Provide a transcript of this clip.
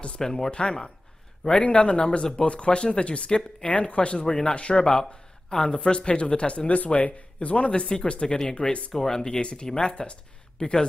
To spend more time on. Writing down the numbers of both questions that you skip and questions where you're not sure about on the first page of the test in this way is one of the secrets to getting a great score on the ACT math test, because